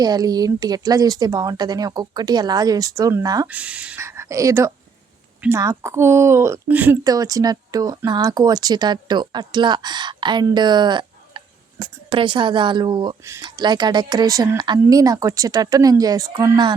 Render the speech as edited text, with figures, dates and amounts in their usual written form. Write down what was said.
చేయాలి, ఏంటి, ఎట్లా చేస్తే బాగుంటుందని ఒక్కొక్కటి అలా చేస్తూ ఉన్నా. ఏదో నాకు తోచినట్టు, నాకు వచ్చేటట్టు అట్లా. అండ్ ప్రసాదాలు, లైక్ ఆ డెకరేషన్ అన్నీ నాకు వచ్చేటట్టు నేను చేసుకున్నాను.